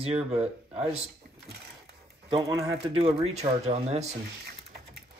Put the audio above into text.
But I just don't want to have to do a recharge on this, and